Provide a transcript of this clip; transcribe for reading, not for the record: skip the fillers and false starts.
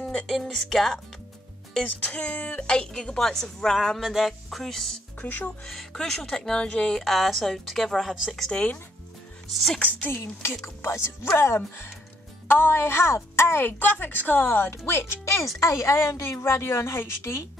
In this gap is two 8 gigabytes of RAM, and they're Crucial technology. So together I have 16 gigabytes of RAM. I have a graphics card, which is a AMD Radeon HD.